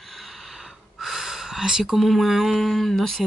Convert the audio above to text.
Así como muy, no sé.